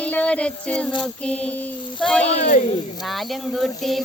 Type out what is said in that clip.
ഒരച്ചു നോക്കി. നാലും കൂട്ടി.